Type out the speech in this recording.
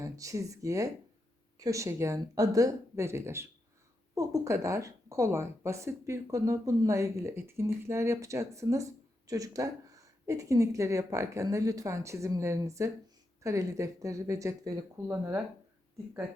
Çizgiye köşegen adı verilir. Bu kadar kolay, basit bir konu. Bununla ilgili etkinlikler yapacaksınız çocuklar. Etkinlikleri yaparken de lütfen çizimlerinizi kareli defteri ve cetveli kullanarak dikkat.